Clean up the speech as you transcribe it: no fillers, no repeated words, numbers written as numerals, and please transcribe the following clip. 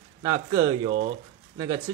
那各有那个吃。